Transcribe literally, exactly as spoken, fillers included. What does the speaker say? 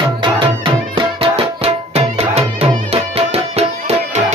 (no speech)